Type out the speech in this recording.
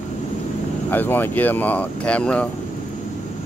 I just want to get him a camera.